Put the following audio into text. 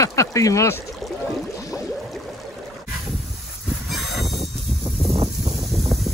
You must.